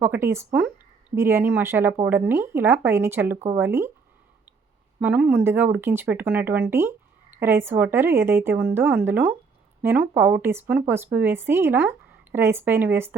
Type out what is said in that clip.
1 tea spoon biryani masala పౌడర్ని ఇలా పైన చల్లుకోవాలి. మనం ముందుగా ఉడికించి పెట్టుకున్నటువంటి రైస్ వాటర్ ఏదైతే ఉందో అందులో నేను పావు టీ స్పూన్ పసుపు వేసి ఇలా రైస్ పైన వేస్తున్నాను.